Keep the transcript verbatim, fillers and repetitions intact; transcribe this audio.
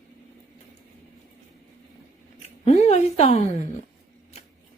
음, 맛있다.